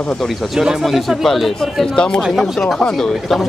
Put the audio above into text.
Autorizaciones municipales. Estamos en eso trabajando. Estamos.